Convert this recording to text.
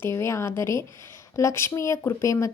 ಆದರೆ ಲಕ್ಷ್ಮಿಯ ಕೃಪೆ ಮತ್ತು.